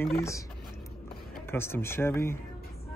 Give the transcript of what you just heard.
Custom Chevy.